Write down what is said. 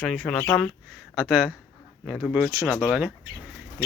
Przeniesiona tam, a te... Nie, tu były trzy na dole, nie?